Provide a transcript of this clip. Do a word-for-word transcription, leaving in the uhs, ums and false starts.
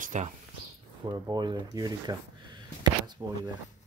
Style for a boiler, Utica gas boiler.